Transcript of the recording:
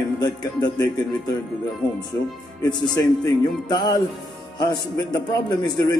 That they can return to their homes. So it's the same thing. Yung Taal has, the problem is the